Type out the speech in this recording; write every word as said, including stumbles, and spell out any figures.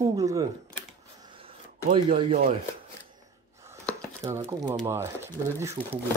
Kugel drin. Oi, oi, oi. Ja, dann gucken wir mal. Ich habe eine Disco-Kugel.